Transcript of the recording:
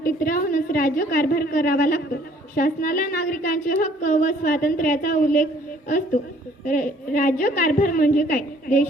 राहूनच राज्यकारभार करावा लागतो. शासनाला नागरिकांचे हक्क व स्वातंत्र्याचा उल्लेख असतो. राज्यकारभार म्हणजे काय? देश.